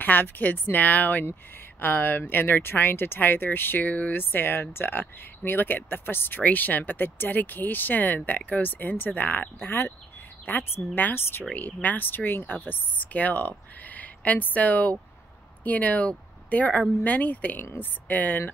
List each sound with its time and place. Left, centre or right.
0.0 s speech: left
11.5 s speech: left